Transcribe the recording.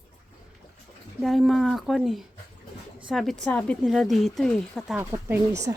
Dahil mga kwan eh. Sabit-sabit nila dito eh. Katakot pa yung isa.